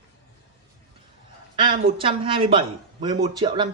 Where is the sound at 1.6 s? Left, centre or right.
Centre.